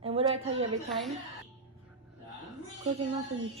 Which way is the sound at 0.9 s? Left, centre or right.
Centre.